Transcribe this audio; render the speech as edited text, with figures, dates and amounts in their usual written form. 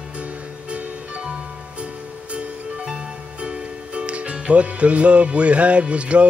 But the love we had was gone.